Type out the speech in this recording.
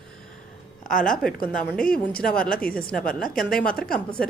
అలా పెట్టుకుందామండి. ఉంచిన పర్లా తీసేసిన పర్లా, కింద మాత్రం కంపల్సరీ.